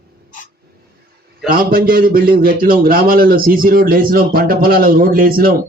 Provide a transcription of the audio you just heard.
గ్రామ పంచాయతీ బిల్డింగ్ కట్టినాం, గ్రామాలలో సీసీ రోడ్లు వేసినాం, పంట పొలాల రోడ్లు వేసినాం.